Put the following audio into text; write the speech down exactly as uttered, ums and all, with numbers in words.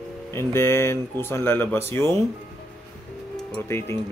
And then, kusang lalabas yung rotating.